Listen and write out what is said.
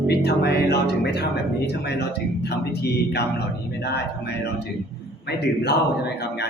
ทำไมเราถึงไม่ทำแบบนี้ทำไมเราถึงทำพิธีกรรมเหล่านี้ไม่ได้ทำไมเราถึงไม่ดื่มเหล้าใช่ไหมครับงาน